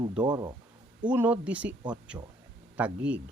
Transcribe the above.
Mindoro, 1-18. Taguig.